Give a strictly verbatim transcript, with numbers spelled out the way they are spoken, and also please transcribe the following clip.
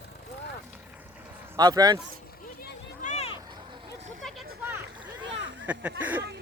ఆ ఫ్రెండ్స్.